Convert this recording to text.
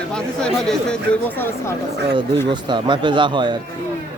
2 বস্তা মাপে যা হয় আর কি।